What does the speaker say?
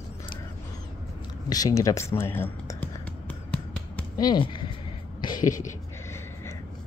She grabs my hand. Eh.